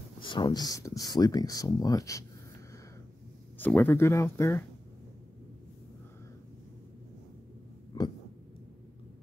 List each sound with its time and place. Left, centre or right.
0.2 s speech: centre
3.5 s speech: centre
7.9 s a sound: centre